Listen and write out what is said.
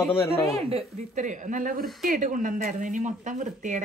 ഇത്രയും നല്ല വൃത്തിയായിട്ട് കൊണ്ടുവന്നായിരുന്നു. ഇനി മൊത്തം വൃത്തിയുടെ.